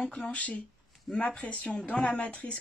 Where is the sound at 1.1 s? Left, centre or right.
Left.